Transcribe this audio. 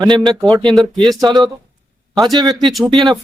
અને એમને કોર્ટની અંદર કેસ ચાલ્યો હતો. આજે વ્યક્તિ છૂટી અને